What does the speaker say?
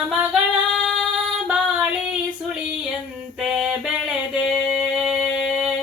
ಮಗಳ ಬಾಳಿ ಸುಳಿಯಂತೆ ಬೆಳೆದೆ.